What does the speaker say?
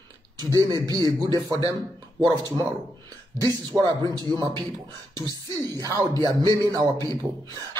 Today may be a good day for them. What of tomorrow? This is what I bring to you, my people, to see how they are maiming our people.